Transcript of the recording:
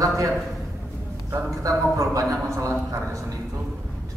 Latihan dan kita ngobrol banyak masalah karya seni itu.